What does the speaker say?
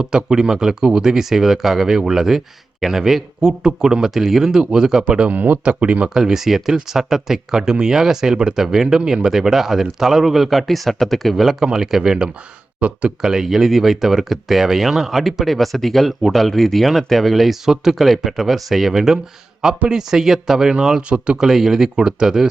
மூத்த குடிமக்களுக்கு உதவி செய்வதற்காகவே உள்ளது. எனவே கூட்டு குடும்பத்தில் இருந்து ஒதுக்கப்படும் மூத்த குடிமக்கள் விஷயத்தில் சட்டத்தை கடுமையாக செயல்படுத்த வேண்டும் என்பதை விட அதில் தளர்வுகள் காட்டி சட்டத்துக்கு விளக்கம் அளிக்க வேண்டும். சொத்துக்களை எழுதி வைத்தவருக்கு தேவையான அடிப்படை வசதிகள், உடல் ரீதியான தேவைகளை சொத்துக்களை பெற்றவர் செய்ய வேண்டும். அப்படி செய்ய தவறினால் சொத்துக்களை எழுதி கொடுத்தது.